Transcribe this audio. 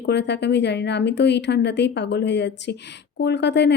করে থাকে আমি জানি না। আমি তো এই ঠান্ডাতেই পাগল হয়ে যাচ্ছি। কলকাতায় না।